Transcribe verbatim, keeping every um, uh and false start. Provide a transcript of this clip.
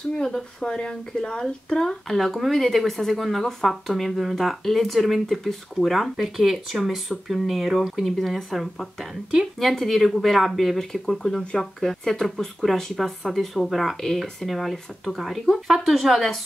Mi vado a fare anche l'altra. Allora, come vedete, questa seconda che ho fatto mi è venuta leggermente più scura perché ci ho messo più nero, quindi bisogna stare un po' attenti. Niente di recuperabile perché col cotton fioc, se è troppo scura, ci passate sopra e se ne va l'effetto carico. Fatto ciò, adesso